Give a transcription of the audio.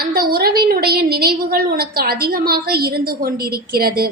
அந்த உறவினுடைய நினைவுகள் உனக்கு அதிகமாக இருந்து கொண்டிருக்கிறது.